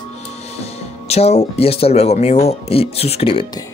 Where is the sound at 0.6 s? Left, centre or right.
Left.